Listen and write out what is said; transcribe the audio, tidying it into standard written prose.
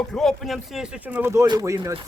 Окропленням цією свяченою водою во ім'я Отця.